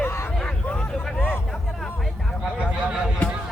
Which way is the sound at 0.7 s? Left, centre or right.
Left.